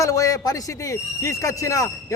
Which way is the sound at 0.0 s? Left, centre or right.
Left.